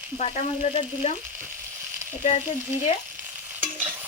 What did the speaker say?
বাটা মশলাটা দিলাম, এটা আছে জিরে।